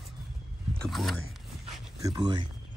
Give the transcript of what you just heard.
Good boy. Good boy.